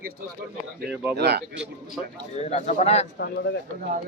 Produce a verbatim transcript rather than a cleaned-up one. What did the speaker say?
ఏ బాబు.